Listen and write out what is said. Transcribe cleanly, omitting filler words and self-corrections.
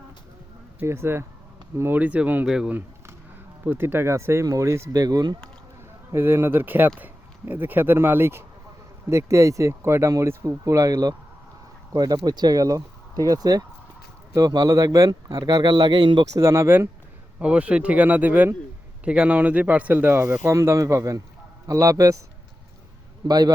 ঠিক আছে, মরিচ এবং বেগুন, প্রতিটা গাছেই মরিচ বেগুন। এই যে এনাদের ক্ষেত, এই যে ক্ষেতের মালিক দেখতে আইছে কয়টা মরিচ পোড়া গেল, কয়টা পচে গেল। ঠিক আছে, তো ভালো থাকবেন। আর কার কার লাগে ইনবক্সে জানাবেন, অবশ্যই ঠিকানা দিবেন, ঠিকানা অনুযায়ী পার্সেল দেওয়া হবে, কম দামে পাবেন। আল্লাহ হাফেজ, বাই বাই।